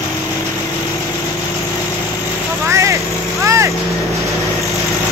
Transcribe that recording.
ओ भाई, ओए।